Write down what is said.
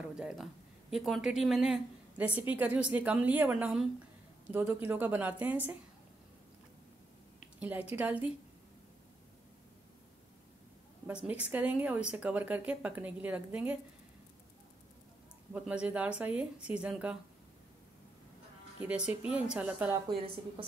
हो जाएगा। ये क्वांटिटी मैंने रेसिपी कर रही हूँ इसलिए कम ली है, वरना हम 2-2 किलो का बनाते हैं इसे। इलायची डाल दी, बस मिक्स करेंगे और इसे कवर करके पकने के लिए रख देंगे। बहुत मज़ेदार सा ये सीज़न का की रेसिपी है। इंशाअल्लाह ताला आपको ये रेसिपी पसंद।